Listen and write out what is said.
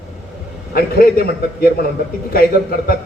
आणि खरे ते म्हणतात, चेअरमन म्हणतात की काही जण करतात.